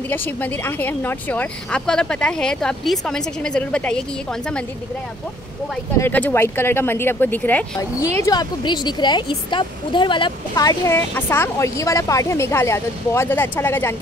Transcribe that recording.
या शिव मंदिर, I am not sure. आपको अगर पता है तो आप please comment section में ज़रूर बताइए कि ये कौन सा मंदिर दिख रहा है आपको। वो वाइट कलर का, जो वाइट कलर का मंदिर आपको दिख रहा है, ये जो आपको ब्रिज दिख रहा है इसका उधर वाला पार्ट है असम और ये वाला पार्ट है मेघालय। तो बहुत ज़्यादा अच्छा लगा जान के।